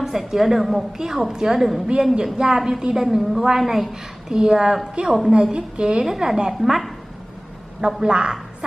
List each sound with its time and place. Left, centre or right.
0.0 s a woman's voice: centre
8.0 s a woman's voice: centre